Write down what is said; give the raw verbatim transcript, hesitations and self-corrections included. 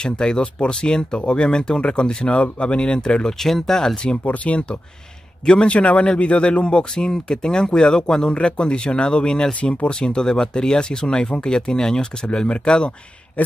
ochenta y dos por ciento. Obviamente un recondicionado va a venir entre el ochenta al cien por ciento. Yo mencionaba en el video del unboxing que tengan cuidado cuando un reacondicionado viene al cien por ciento de batería si es un iPhone que ya tiene años que salió al mercado. Es